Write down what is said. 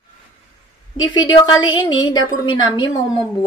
Di video kali ini, Dapur Minami mau membuat